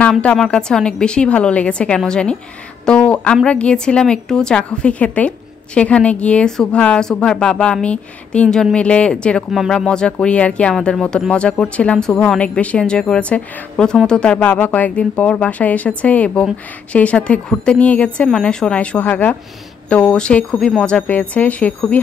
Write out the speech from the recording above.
নামটা আমার কাছে অনেক বেশি ভালো লেগেছে কেন জানি। তো আমরা গিয়েছিলাম একটু চা কফি খেতে। সেখানে গিয়ে সুভার বাবা, আমি তিনজন মিলে যেরকম আমরা মজা করি আর কি, আমাদের মতন মজা করছিলাম। সুভা অনেক বেশি এনজয় করেছে। প্রথমত তার বাবা কয়েকদিন পর বাসায় এসেছে এবং সেই সাথে ঘুরতে নিয়ে গেছে, মানে সোনায় সোহাগা। তো সে খুবই মজা পেয়েছে, সে খুবই।